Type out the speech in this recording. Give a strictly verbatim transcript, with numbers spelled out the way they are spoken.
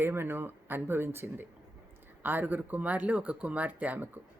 ప్రేమను అనుభవించింది. ఆరుగురు కుమారులు, ఒక కుమార్తె ఆమెకు.